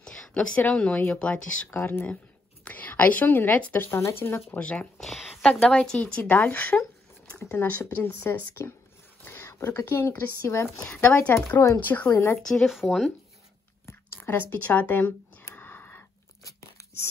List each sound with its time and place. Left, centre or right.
0.0 s speech: centre
1.7 s a woman's voice: left
4.6 s speech: centre
5.4 s a woman's voice: centre
6.8 s a sound: centre
7.5 s speech: left
10.8 s speech: centre
12.4 s speech: centre
13.8 s a sound: left
16.4 s crunch: left